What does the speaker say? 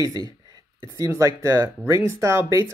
It seems like the ring style baits